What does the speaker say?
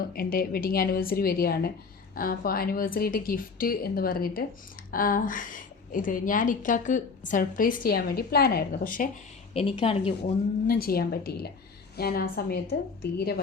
എന്റെ wedding anniversary വരികയാണ്. അപ്പോൾ ആനിവേഴ്സറിയുടെ ഗിഫ്റ്റ് എന്ന് പറഞ്ഞിട്ട് ഇത് ഞാൻ ഇക്കാക്ക് സർപ്രൈസ് ചെയ്യാൻ വേണ്ടി പ്ലാനായിരുന്നു. പക്ഷേ എനിക്കാണെങ്കിൽ ഒന്നും ചെയ്യാൻ പറ്റിയില്ല. ഞാൻ ആ സമയത്ത് തീരെ.